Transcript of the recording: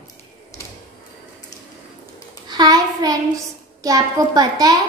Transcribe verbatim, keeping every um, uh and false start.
Hi friends, क्या आपको पता है?